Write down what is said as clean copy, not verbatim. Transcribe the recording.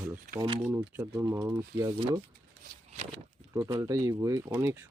ভালো। স্তম্ভন, উচ্চাটন, মনন ক্রিয়াগুলো টোটালটাই এই বইয়ে অনেক।